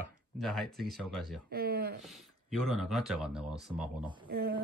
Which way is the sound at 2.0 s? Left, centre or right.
Centre.